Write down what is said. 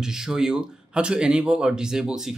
To show you how to enable or disable secure.